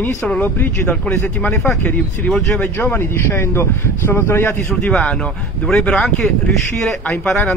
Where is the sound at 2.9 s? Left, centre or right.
Left.